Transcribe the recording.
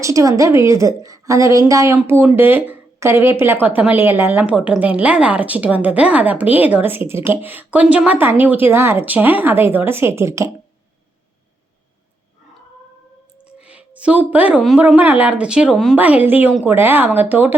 அரைச்சிட்டு வந்த விழுது, அந்த வெங்காயம், பூண்டு, கருவேப்பிலை, கொத்தமல்லி எல்லாம் போட்டிருந்தேன்ல, அதை அரைச்சிட்டு வந்தது. அதை அப்படியே இதோட சேர்த்திருக்கேன். கொஞ்சமாக தண்ணி ஊற்றி தான் அரைச்சேன், அதை இதோட சேர்த்திருக்கேன். சூப்பு ரொம்ப ரொம்ப நல்லா இருந்துச்சு. ரொம்ப ஹெல்த்தியும் கூட. அவங்க தோட்ட.